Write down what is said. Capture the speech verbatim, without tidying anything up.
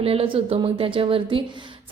ठेवलेलंच होतं, मग त्याच्यावरती.